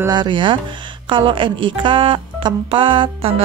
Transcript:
Gelar ya. Kalau NIK, tempat, tanggal.